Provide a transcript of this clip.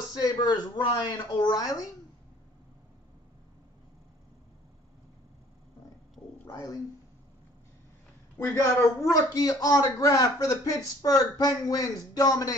Sabres, Ryan O'Reilly. O'Reilly. We've got a rookie autograph for the Pittsburgh Penguins, Dominic